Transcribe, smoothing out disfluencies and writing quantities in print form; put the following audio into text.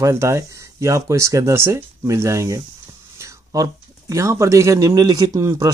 फैलता है, ये आपको इसके अंदर से मिल जाएंगे। और यहाँ पर देखिए निम्नलिखित।